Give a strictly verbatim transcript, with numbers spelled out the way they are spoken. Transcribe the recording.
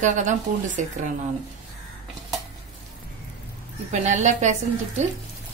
அதுக்காக தான் பூண்டு சேர்க்குறேன் நான். இப்போ நல்லா பிசைஞ்சிட்டு.